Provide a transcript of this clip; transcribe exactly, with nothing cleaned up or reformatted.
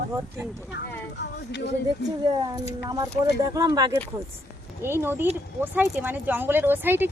ভোর তিনটে এসে দেখছি যে নামার পরে দেখলাম বাঘের খোঁজ। এই নদীর ও সাইডে, মানে জঙ্গলের ও সাইডে।